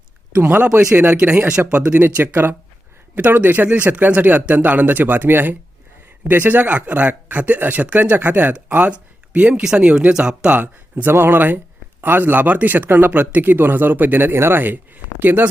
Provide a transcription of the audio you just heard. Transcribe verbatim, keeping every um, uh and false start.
तुम्हाला पैसे येणार की नाही अशा पद्धतीने चेक करा. मित्रांनो, देशातील शेतकऱ्यांसाठी अत्यंत आनंदाची बातमी आहे. देशाच्या खाते शेतकऱ्यांच्या खात्यात आज पी एम किसान योजनेचा हप्ता जमा होणार आहे. आज लाभार्थी शेतकऱ्यांना प्रत्येकी दोन हजार रुपये देण्यात येणार आहे. केंद्र.